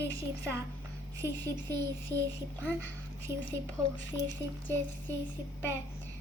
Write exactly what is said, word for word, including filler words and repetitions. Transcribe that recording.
สี่สิบสามสี่สิบสี่สี่สิบห้าสี่สิบหกสี่สิบเจ็ดสี่สิบแปด